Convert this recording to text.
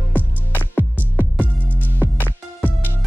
(no speech)